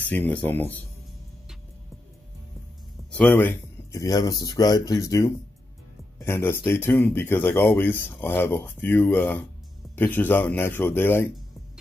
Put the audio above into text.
Seamless almost. So anyway, if you haven't subscribed, please do. And stay tuned because, like always, I'll have a few pictures out in natural daylight.